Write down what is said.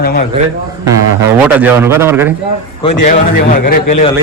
અમારા ઘરે. હા, મોટા જવાનું કા તમારા ઘરે? કોઈ દી આવ્યા નથી અમારા ઘરે, પહેલી વાર.